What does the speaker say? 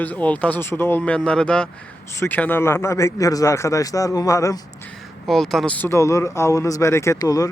Oltası suda olmayanları da su kenarlarına bekliyoruz arkadaşlar. Umarım oltanız suda olur, avınız bereketli olur.